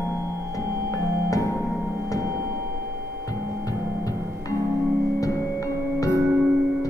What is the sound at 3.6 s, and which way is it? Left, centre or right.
Music, left.